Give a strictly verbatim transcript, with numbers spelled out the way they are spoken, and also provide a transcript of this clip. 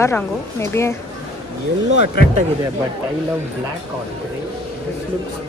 Rangu may be. Yellow attract ಆಗಿದೆ, but I love black or grey. This looks.